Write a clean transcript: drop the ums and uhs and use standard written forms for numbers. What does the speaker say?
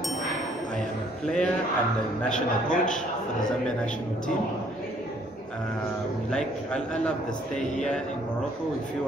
I am a player and a national coach for the Zambia national team. I love the stay here in Morocco. We feel